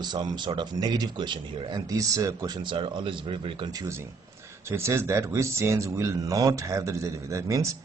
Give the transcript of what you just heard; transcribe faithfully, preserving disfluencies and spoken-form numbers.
Some sort of negative question here, and these uh, questions are always very very confusing. So it says that which change will not have the desired effect. That means